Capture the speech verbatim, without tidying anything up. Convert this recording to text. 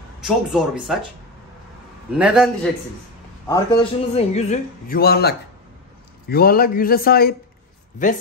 Çok zor bir saç. Neden diyeceksiniz? Arkadaşımızın yüzü yuvarlak. Yuvarlak yüze sahip ve